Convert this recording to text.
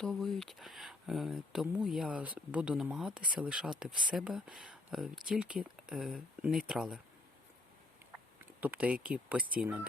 Тому я буду намагатися лишати в себе тільки нейтрали, тобто які постійно.